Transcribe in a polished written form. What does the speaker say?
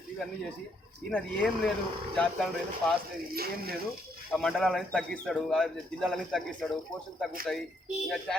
ఇవన్నీ చేసి ఈయన అది ఏం లేదు, జాబ్ క్యాలెండర్ లేదు, పాస్ లేదు, ఏం లేదు. ఆ మండలాలన్నీ తగ్గిస్తాడు, ఆ జిల్లాలన్నీ తగ్గిస్తాడు, పోస్టులు తగ్గుతాయి. ఇంకా.